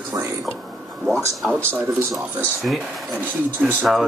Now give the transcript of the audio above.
Claim walks outside of his office, See? And he too That's how.